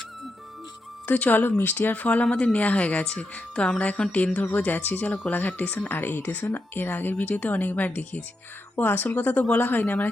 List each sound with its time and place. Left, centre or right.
1.0 s speech: left